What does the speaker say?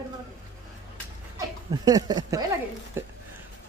ভয় লাগে।